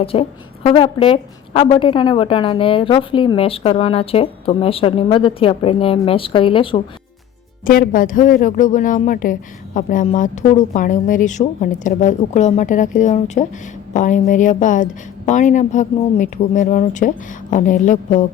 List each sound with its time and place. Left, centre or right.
0.0 s a woman's voice: left
7.6 s a woman's voice: left